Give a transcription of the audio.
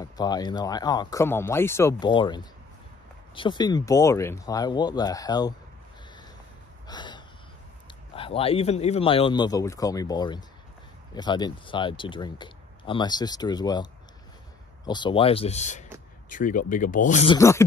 Party, and they're like, oh, come on, why are you so boring? Chuffing boring. Like, what the hell? Like, even my own mother would call me boring if I didn't decide to drink. And my sister as well. Also, why has this tree got bigger balls than I